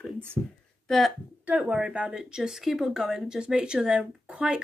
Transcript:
But don't worry about it, just keep on going. Just make sure they're quite